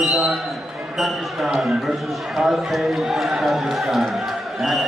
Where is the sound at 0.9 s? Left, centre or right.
Centre.